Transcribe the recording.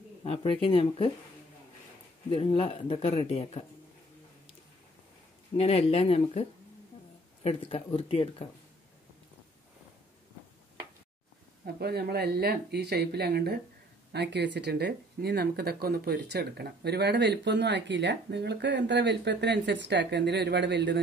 അപ്പോഴേക്കും നമുക്ക് ഇതിനുള്ള ഇതൊക്കെ റെഡിയാക്കാം. ഇങ്ങനെയെല്ലാം നമുക്ക് എടുക്കാം, ഉരുട്ടിയെടുക്കാം. അപ്പോൾ നമ്മളെല്ലാം ഈ ഷേപ്പിൽ അങ്ങോട്ട് ആക്കി വെച്ചിട്ടുണ്ട്. ഇനി നമുക്കിതൊക്കെ ഒന്ന് പൊരിച്ചെടുക്കണം. ഒരുപാട് വലിപ്പമൊന്നും ആക്കിയില്ല, നിങ്ങൾക്ക് എത്ര വലിപ്പത്തിനനുസരിച്ചിട്ടാക്കാം. എന്തെങ്കിലും ഒരുപാട് വലുതെന്ന്.